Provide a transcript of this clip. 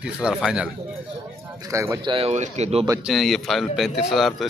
30,000 final. इसका एक बच्चा है और इसके दो बच्चे हैं, ये फाइनल 35,000। तो।